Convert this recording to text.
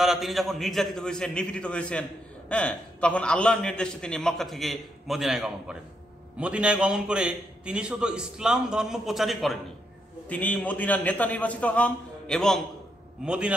তিনি যখন নির্যাতিত হয়েছেন, নিপীড়িত হয়েছেন, হ্যাঁ, তখন আল্লাহর নির্দেশে তিনি মক্কা থেকে মদিনায় গমন করেন। মদিনায় গমন করে তিনি শুধু ইসলাম ধর্ম প্রচারই করেননি, তিনি মদিনার নেতা নির্বাচিত হন এবং মদিনা।